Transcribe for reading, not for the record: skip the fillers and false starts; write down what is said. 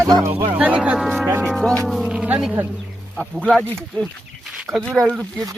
શાની ખજૂર? તો શાની ખજૂર? આ ભૂખ લાગી છે. ખજૂર આલ્યું તો પેટ.